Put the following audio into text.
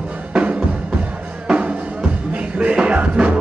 Die Kreatur.